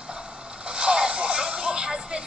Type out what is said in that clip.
Enemy has been.